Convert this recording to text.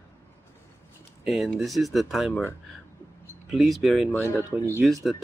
And this is the timer. Please bear in mind that when you use the